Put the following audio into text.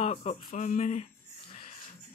Up for a minute.